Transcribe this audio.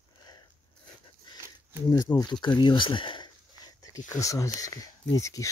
Вони знову тут виросли. Такі красавчики. Дивіться,